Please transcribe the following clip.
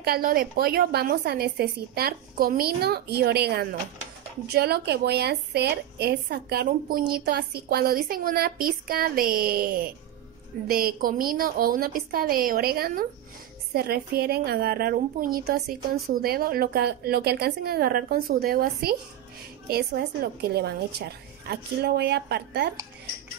Caldo de pollo vamos a necesitar comino y orégano. Yo lo que voy a hacer es sacar un puñito así. Cuando dicen una pizca de comino o una pizca de orégano, se refieren a agarrar un puñito así con su dedo. Lo que alcancen a agarrar con su dedo así, eso es lo que le van a echar. Aquí lo voy a apartar.